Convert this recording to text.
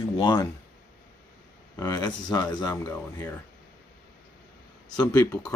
One. All right, that's as high as I'm going here. Some people